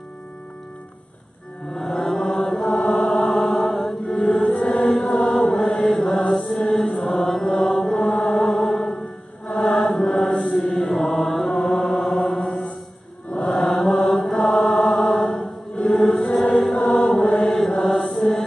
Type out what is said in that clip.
Lamb of God, you take away the sins of the world, have mercy on us. Lamb of God, you take away the sins.